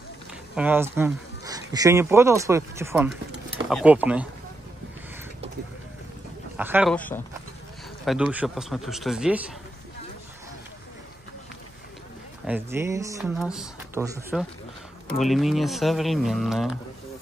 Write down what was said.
Разные. Еще не продал свой патефон? Окопный. А хороший. Пойду еще посмотрю, что здесь. А здесь у нас тоже все более-менее современное.